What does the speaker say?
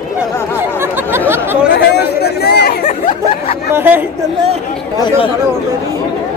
Mahesh Dalle.